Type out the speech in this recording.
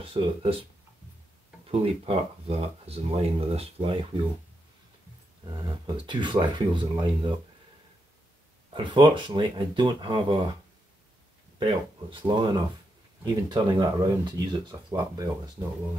So this pulley part of that is in line with this flywheel. Well, the two flywheels are lined up. Unfortunately, I don't have a belt that's long enough. Even turning that around to use it as a flat belt, it's not long.